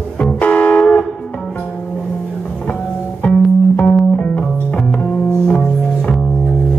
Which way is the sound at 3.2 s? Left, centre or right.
Centre.